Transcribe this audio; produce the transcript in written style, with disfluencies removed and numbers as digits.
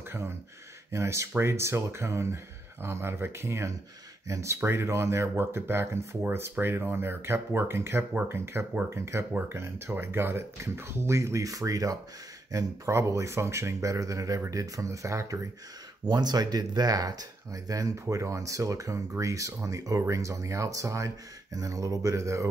Silicone, and I sprayed silicone out of a can and sprayed it on there, worked it back and forth, sprayed it on there, kept working, kept working, kept working, kept working until I got it completely freed up and probably functioning better than it ever did from the factory. Once I did that, I then put on silicone grease on the O-rings on the outside and then a little bit of the